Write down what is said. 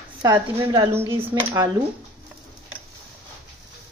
साथ ही में डालूंगी इसमें आलू।